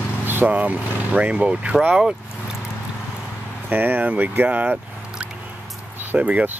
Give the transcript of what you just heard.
Some rainbow trout, and we got, say we got